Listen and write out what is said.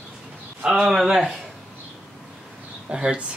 Oh, my back. That hurts.